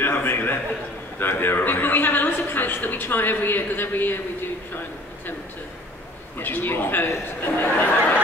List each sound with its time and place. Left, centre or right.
0.0 s a sound: left
1.4 s a woman's voice: left
6.3 s a woman's voice: left